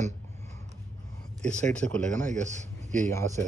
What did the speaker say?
इस साइड से खुलेगा ना I guess, ये यहाँ से।